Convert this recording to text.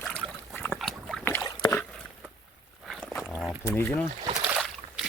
분위기는.